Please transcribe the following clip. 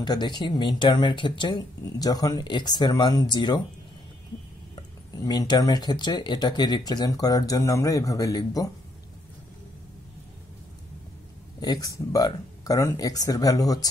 দেখি, মিন টার্মের ক্ষেত্রে যখন এক্স এর মান 0, মিন টার্মের ক্ষেত্রে এটাকে রিপ্রেজেন্ট করার জন্য আমরা এভাবে লিখব এক্স বার, কারণ এক্স এর ভ্যালু হচ্ছে।